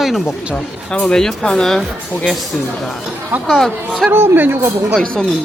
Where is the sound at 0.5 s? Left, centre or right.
Centre.